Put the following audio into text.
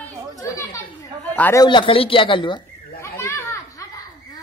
अरे वो लकड़ी क्या कर लुआ?